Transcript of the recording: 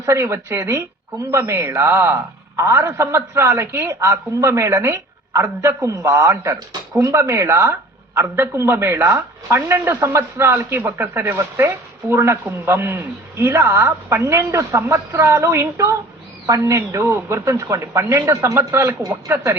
ఒక్కసారి వచ్చేది కుంభమేళ. 6 సంవత్సరాలకి ఆ కుంభమేళని అర్ధ కుంభ అంటారు. కుంభమేళ, అర్ధ కుంభమేళ 12 సంవత్సరాలకి ఒక్కసారి వస్తే పూర్ణ కుంభం. ఇలా 12 సంవత్సరాలు ఇంటూ 12 గుర్తుంచుకోండి. 12 సంవత్సరాలకు ఒక్కసారి.